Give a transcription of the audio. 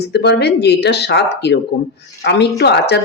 বুঝতে পারবেন যে এটা স্বাদ কীরকম। আমি একটু আচার।